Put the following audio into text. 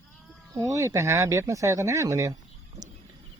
โอ้ย ไปหาเบ็ดมาใส่กันนะมื้อนี้